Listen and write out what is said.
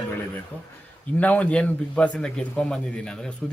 ಬೆಳಿಬೇಕು. ಇನ್ನೂ ಒಂದು ಏನು ಬಿಗ್ ಬಾಸಿಂದ ಗೆದ್ಕೊಂಬಂದಿದ್ದೀನಿ ಅಂದರೆ.